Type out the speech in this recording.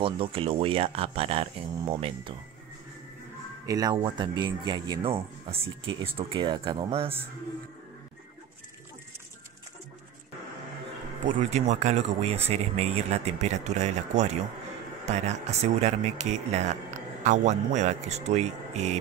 Fondo que lo voy a parar en un momento. El agua también ya llenó, así que esto queda acá nomás. Por último, acá lo que voy a hacer es medir la temperatura del acuario para asegurarme que la agua nueva que estoy